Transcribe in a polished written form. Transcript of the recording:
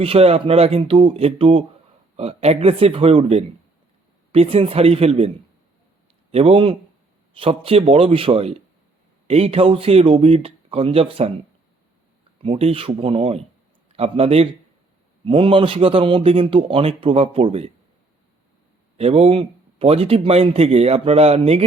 বিষয়ে আপনারা কিন্তু একটু অ্যাগ্রেসিভ হয়ে উঠবেন, পেশেন্স হারিয়ে ফেলবেন। এবং সবচেয়ে বড় বিষয়, এইট হাউসে রবির কনজাপশান মোটেই শুভ নয়। আপনাদের মন মানসিকতার মধ্যে কিন্তু অনেক প্রভাব পড়বে এবং পজিটিভ মাইন্ড থেকে আপনারা নেগেটিভ।